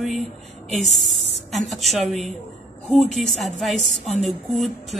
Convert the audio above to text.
Is an actuary who gives advice on a good plan.